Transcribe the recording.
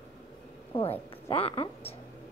Like that.